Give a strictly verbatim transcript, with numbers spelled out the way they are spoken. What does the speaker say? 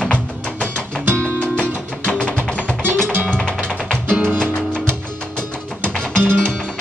(no speech)